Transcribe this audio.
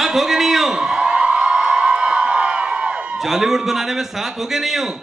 हो गए नहीं हो? जॉलीवुड बनाने में साथ हो गए नहीं हो?